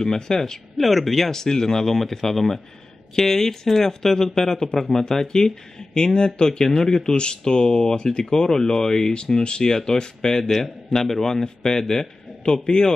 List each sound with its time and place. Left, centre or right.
0.0 s speech: centre
0.7 s speech: centre
1.3 s speech: centre
6.6 s speech: centre
9.4 s speech: left
9.7 s speech: left
10.6 s a man's voice: centre